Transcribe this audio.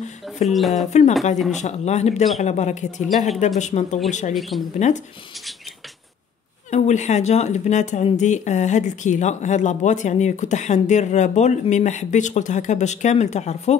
في المقادير ان شاء الله. نبداو على بركة الله هكذا باش ما نطولش عليكم البنات. أول حاجة البنات عندي هاد الكيله، هاد la boîte، يعني كنت حندير bol mais ما حبيتش، قلت هكا باش كامل تعرفوا.